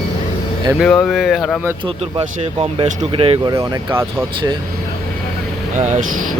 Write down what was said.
এমনিভাবে হারামের চতুর্পাশে কম বেশ টুকিটাকি করে অনেক কাজ হচ্ছে।